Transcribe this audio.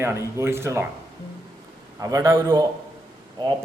ഈഗോയിസ്റ്റുകളാണ്. അവിടെ ഒരു.